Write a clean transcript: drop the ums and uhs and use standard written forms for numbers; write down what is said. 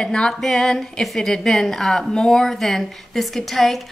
Had not been, if it had been more than this could take,